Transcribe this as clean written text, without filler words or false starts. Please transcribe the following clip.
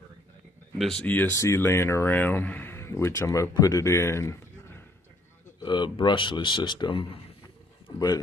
This ESC laying around, which I'm gonna put it in a brushless system, but